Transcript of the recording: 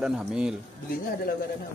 Hamil. Belinya dalam keadaan hamil.